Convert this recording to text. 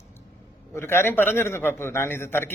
ഒരു കാര്യം പറഞ്ഞിരുന്നു പപ്പു, ഞാനിത്.